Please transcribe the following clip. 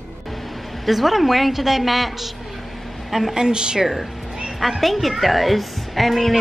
Does what I'm wearing today match? I'm unsure. I think it does. I mean,